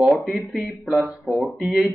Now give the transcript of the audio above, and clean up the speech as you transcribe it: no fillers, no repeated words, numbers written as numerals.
43 plus 48.